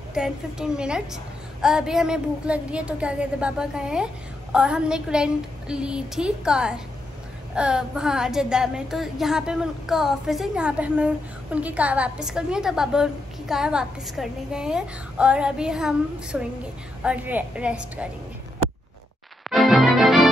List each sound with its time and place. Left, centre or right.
0.1 s a woman's voice: centre
19.5 s music: centre